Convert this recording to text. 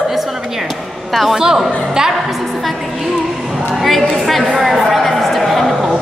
This one over here. That one. Flow. That represents the fact that you are a good friend. You are a friend that is dependable.